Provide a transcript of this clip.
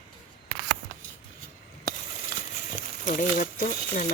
ನೋಡಿ, ಇವತ್ತು ನನ್ನ.